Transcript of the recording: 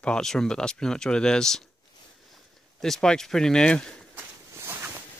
Parts from, but that's pretty much what it is. This bike's pretty new.